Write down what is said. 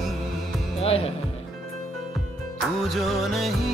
हाय हाय। तू जो नहीं।